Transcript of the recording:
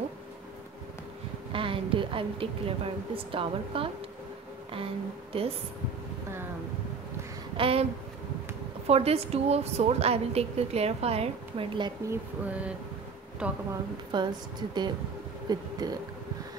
And I will take clarifier with this Tower card and this, and for this Two of Swords I will take the clarifier, but let me talk about first with the.